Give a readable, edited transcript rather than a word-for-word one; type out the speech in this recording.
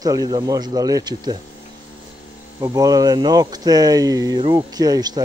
Da možda lečite obolele nokte i ruke i šta.